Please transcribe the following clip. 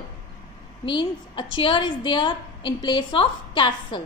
Means a chair is there in place of castle.